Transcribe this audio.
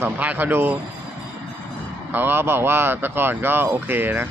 สัมภาษณ์เขาดู เขาก็บอกว่าแต่ก่อนก็โอเคนะ